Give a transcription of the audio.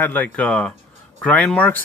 Had like grind marks.